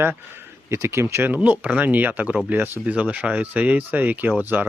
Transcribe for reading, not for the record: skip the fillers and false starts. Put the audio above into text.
І таким чином, ну, принаймні я так роблю, я собі залишаю це яйце, яке от зараз.